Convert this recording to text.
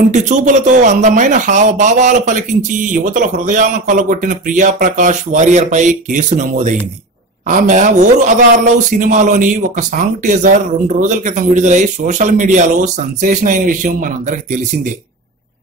కంటి చూపులతో అందమైన హావభావాలు పలికించి యువతల హృదయాలను కొల్లగొట్టిన ప్రియా ప్రకాష్ వారియర్ పై కేసు నమోదైంది. ఆమె ఓరు అదార్ లవ్ సినిమాలోని ఒక సాంగ్ టీజర్ 2 రోజుల క్రితం విడుదలై సోషల్ మీడియాలో సెన్సేషన్ అయిన విషయం మనందరికీ తెలిసిందే.